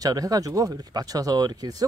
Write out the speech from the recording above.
자로 해가지고 이렇게 맞춰서 이렇게 쓰고.